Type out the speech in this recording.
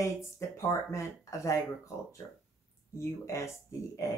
States Department of Agriculture, USDA.